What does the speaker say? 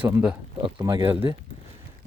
Sonunda aklıma geldi.